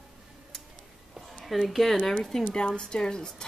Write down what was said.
And again, everything downstairs is